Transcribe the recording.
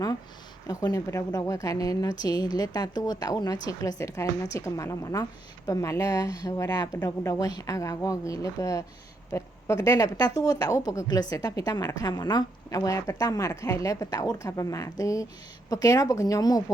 နော်။ အခုနေပဒဘဒဝဲခါနေနော်ချီလက်တာတူတာအိုနော်ချီကလစခါနော်ချီကမာလမနော်။ ပမာလဲဝရပဒဘဒဝဲအာဂါဂောဂီလေပကတဲ့လေပတတူတာအိုပကကလစတပိတမာခါမနော်။ အဝဲပတမာခိုင်လေပတာအိုခါပမာတူပကေရပကညောမို။